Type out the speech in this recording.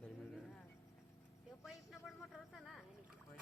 ते पाईप ना पण मोटर होता ना.